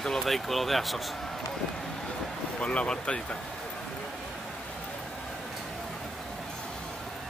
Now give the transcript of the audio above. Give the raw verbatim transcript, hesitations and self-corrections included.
Los vehículos de ASOS por la pantallita.